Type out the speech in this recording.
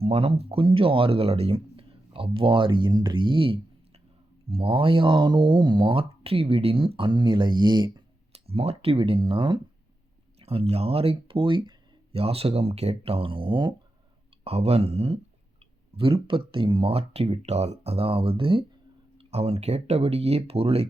மனம் கொஞ்சம் ஆறுதல் அடையும். அவ்வாறு இன்றி மாயானோ மாற்றிவிடின் அந்நிலையே. மாற்றிவிடின்னா அவன் யாரை போய் யாசகம் கேட்டானோ அவன் விருப்பத்தை மாற்றிவிட்டால், அதாவது அவன் கேட்டபடியே பொருளை